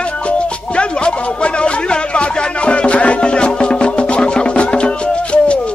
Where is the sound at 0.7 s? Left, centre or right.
Left.